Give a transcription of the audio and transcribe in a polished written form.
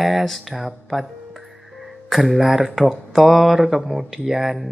dapat gelar doktor, kemudian